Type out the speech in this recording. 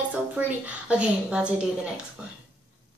It's so pretty. Okay, I'm about to do the next one.